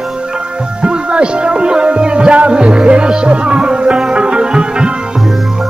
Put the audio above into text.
گذشتم جان خویش.